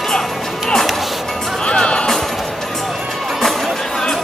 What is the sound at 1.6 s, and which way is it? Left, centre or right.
Music, left.